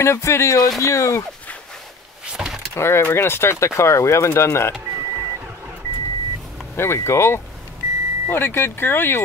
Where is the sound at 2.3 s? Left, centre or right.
Centre.